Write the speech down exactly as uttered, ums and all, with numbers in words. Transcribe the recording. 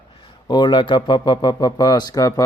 올라카 파파파파파 스카파.